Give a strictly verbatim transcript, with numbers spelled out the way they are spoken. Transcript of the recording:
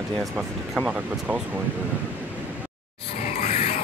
Den jetzt mal für die Kamera kurz rausholen würde.